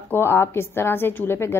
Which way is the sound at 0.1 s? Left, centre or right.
Left.